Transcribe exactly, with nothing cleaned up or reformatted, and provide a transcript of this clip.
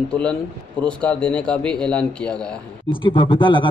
संतुलन पुरस्कार देने का भी ऐलान किया गया है। इसकी भव्यता लगा।